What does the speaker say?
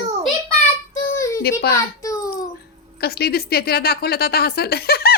दीपा. कसली दिसते तिला दाखवलं तर आता हसल.